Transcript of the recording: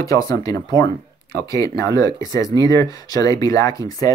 Y'all something important. Okay, now look, it says, neither shall they be lacking.